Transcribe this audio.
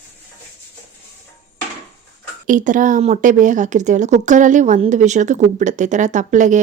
ಈ ಥರ ಮೊಟ್ಟೆ ಬೇಯಕ್ಕೆ ಹಾಕಿರ್ತೀವಲ್ಲ, ಕುಕ್ಕರಲ್ಲಿ ಒಂದು ವಿಷಲ್ಗೆ ಕುಗ್ಬಿಡುತ್ತೆ. ಈ ಥರ ತಪ್ಪಲೆಗೆ.